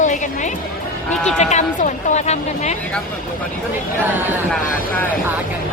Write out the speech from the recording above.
ยกันไหม มีกิจกรรมส่วนตัวทำกันไหม กิจกรรมส่วนตัวตอนนี้ก็มีแค่กีฬาใช่